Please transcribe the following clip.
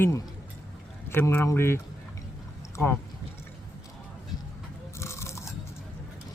นิ่ม เค็มกำลังดี กรอบ